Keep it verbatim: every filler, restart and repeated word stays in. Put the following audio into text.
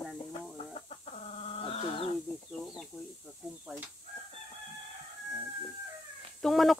Na nimo adtong Huwebes so man ko'y kakumpay. Itong manok.